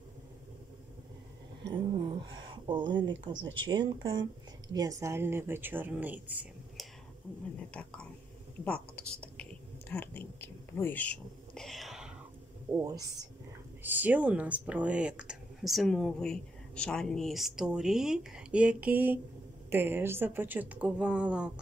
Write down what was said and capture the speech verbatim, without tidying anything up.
Олени Козаченка «В'язальні вечорниці». У мене така бактус такий гарненький вийшов. Ось. Ще у нас проєкт зимовий шальні історії, який теж започаткувала.